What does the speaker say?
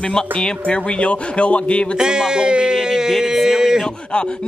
In my Imperial. Yo, I gave it to my homie and he did it zero.